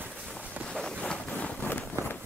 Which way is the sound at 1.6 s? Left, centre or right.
Left.